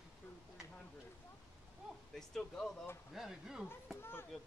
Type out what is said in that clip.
200, 300. They still go though. Yeah, they do. Put good.